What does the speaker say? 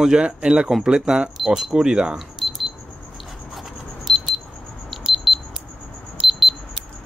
Ya en la completa oscuridad.